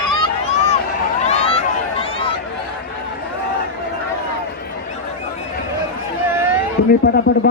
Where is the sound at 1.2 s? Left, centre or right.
Left.